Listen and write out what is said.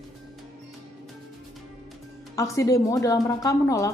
Aksi demo dalam rangka menolak